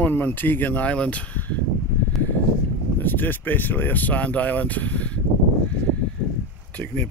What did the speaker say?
On Monhegan Island. It's just basically a sand island. Took me